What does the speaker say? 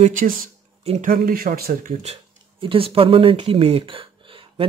Which is internally short circuit. It is permanently make. When